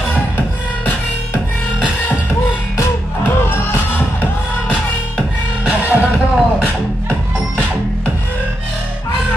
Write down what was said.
Хорошо.